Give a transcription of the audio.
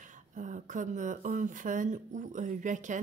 comme Home Fun ou Huacan.